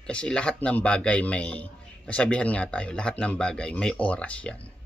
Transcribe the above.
Kasi lahat ng bagay may, kasabihan nga tayo, lahat ng bagay may oras yan.